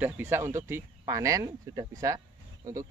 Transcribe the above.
Sudah bisa untuk dipanen, sudah bisa untuk.